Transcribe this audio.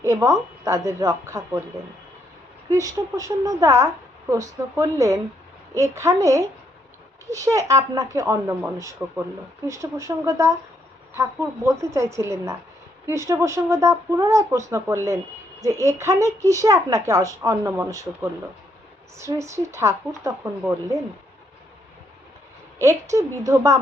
এবং তাদের রক্ষা করলেন। কৃষ্ণপ্রসন্ন দা প্রশ্ন করলেন, এখানে কিসে আপনাকে অন্যমনস্ক করলো? কৃষ্ণপ্রসঙ্গ দা ঠাকুর বলতে চাইছিলেন না। কৃষ্ণপ্রসঙ্গ দা পুনরায় প্রশ্ন করলেন যে এখানে কিসে আপনাকে অন্যমনস্ক করলো? শ্রী শ্রী ঠাকুর তখন বললেন, একটি বিধবা।